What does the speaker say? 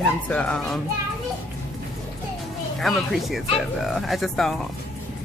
Him to, I'm appreciative though. I just don't.